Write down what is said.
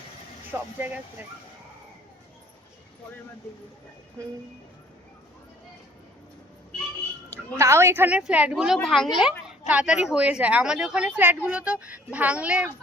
সব জায়গায় ফ্ল্যাট। তাও এখানে ফ্ল্যাটগুলো ভাঙলে তাড়াতাড়ি হয়ে যায়। আমাদের ওখানে ফ্ল্যাটগুলো তো ভাঙলে।